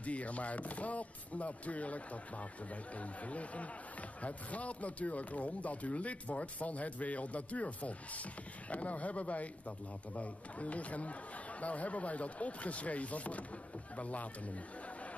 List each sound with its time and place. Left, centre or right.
0.0 s speech: left